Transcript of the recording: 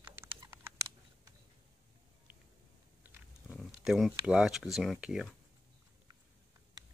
Tem um plásticozinho aqui, ó.